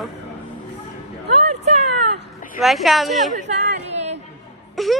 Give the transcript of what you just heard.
Forza! Vai Cami! Ce la puoi fare!